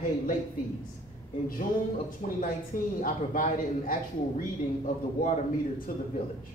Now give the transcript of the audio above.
Paid late fees. In June of 2019, I provided an actual reading of the water meter to the village.